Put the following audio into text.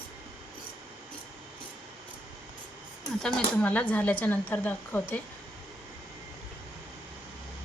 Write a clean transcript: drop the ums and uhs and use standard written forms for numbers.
आता मी तुम्हाला झाल्याच्या नंतर दाखवते.